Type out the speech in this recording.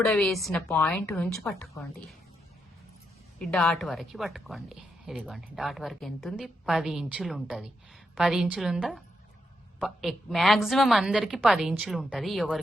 కూడా వేసిన పాయింట్ నుంచి పట్టుకోండి, ఈ డాట్ వరకు పట్టుకోండి. ఇదిగోండి, డాట్ వరకు ఎంత ఉంది? 10 ఇంచులు ఉంటుంది. 10 ఇంచులు ఉందా? మ్యాక్సిమం అందరికీ 10 ఇంచులు ఉంటుంది. ఎవరికి.